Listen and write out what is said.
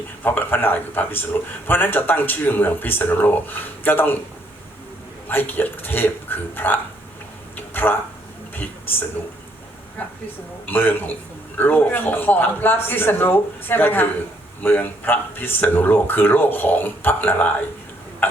เพราะพระนารายณ์คือพระพิษณุเพราะฉะนั้นจะตั้งชื่อเมืองพิษณุโลกก็ต้อง ให้เกียรติเทพคือพระ พิษณุ พระพิษณุ เมืองของโลกของ ของพระพิษณุใช่ไหมคะ ก็คือเมืองพระพิษณุโลกคือโลกของพระนารายณ์